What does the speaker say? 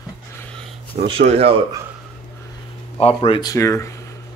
And I'll show you how it operates here.